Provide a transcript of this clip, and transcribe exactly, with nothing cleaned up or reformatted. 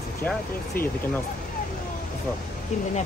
Φωτιά και φύγετε και να έρθω. Αυτό.